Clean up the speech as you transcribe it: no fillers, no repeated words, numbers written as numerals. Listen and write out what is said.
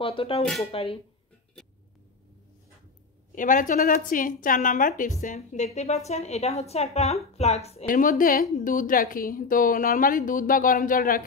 কতটা উপকারী। এবারে চলে যাচ্ছি 4 নাম্বার টিপসে। দেখতেই পাচ্ছেন এটা হচ্ছে একটা ফ্লাক্স, এর মধ্যে দুধ রাখি। তো নর্মালি দুধ বা গরম জল রাখি।